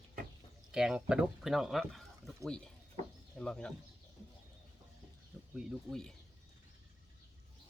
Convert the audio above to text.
แกงปลาดุกพี่น้องเนาะปลาดุกอุ้ย เห็นบ่พี่น้อง ดุกอุ้ยดุกอุ้ย